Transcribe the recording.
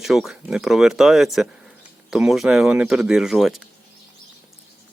Не провертається, то можна його не придержувати.